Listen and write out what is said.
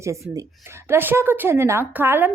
చేసింది. రష్యాకు చెందిన కాలం.